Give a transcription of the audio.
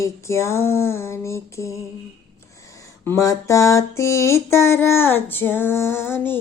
ఐక్యానికి, మతాతీత రాజ్యానికి.